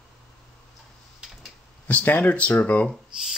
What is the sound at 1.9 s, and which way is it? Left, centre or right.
Speech, left.